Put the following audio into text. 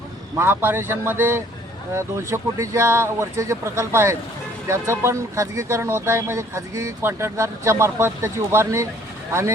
महापारेषणमध्ये 200 कोटीच्या वरचे जे प्रकल्प आहेत त्याचं पण खाजगीकरण होत आहे, म्हणजे खाजगी कॉन्ट्रॅक्टदारच्या मार्फत त्याची उभारणी आणि.